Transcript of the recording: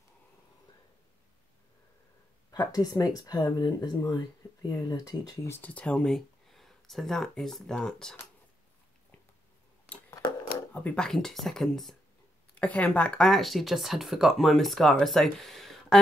Practice makes permanent, as my viola teacher used to tell me. So that is that. I'll be back in 2 seconds. Okay, I'm back. I actually just had forgot my mascara. So